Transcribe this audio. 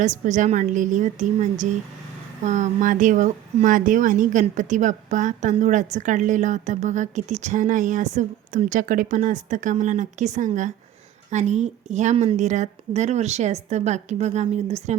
कळस पूजा मांडलेली होती, म्हणजे महादेव महादेव आणि गणपती बाप्पा तांदूळाचं काढलेला होता. बघा किती छान आहे. असं तुमच्याकडे पण असतं का मला नक्की सांगा. आणि ह्या मंदिरात दरवर्षी असतं. बाकी बघा मी दुसऱ्या.